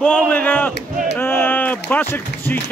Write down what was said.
Pobega Başakşehir.